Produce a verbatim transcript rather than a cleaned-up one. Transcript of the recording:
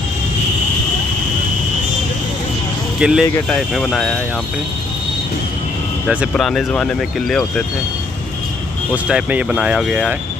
किले के टाइप में बनाया है यहाँ पे, जैसे पुराने ज़माने में किले होते थे उस टाइप में ये बनाया गया है।